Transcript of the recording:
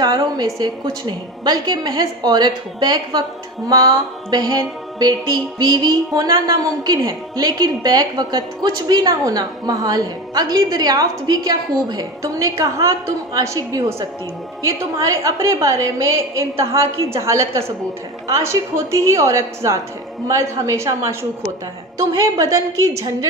चारों में से कुछ नहीं, बल्कि महज औरत हो। बैक वक्त माँ, बहन, बेटी, बीवी होना नामुमकिन है, लेकिन बैक वक्त कुछ भी ना होना महाल है। अगली दरियाफ्त भी क्या खूब है। तुमने कहा तुम आशिक भी हो सकती हो। ये तुम्हारे अपने बारे में इंतहा की जहालत का सबूत है। आशिक होती ही औरत जात है, मर्द हमेशा माशूक होता है। तुम्हें बदन की झंझट।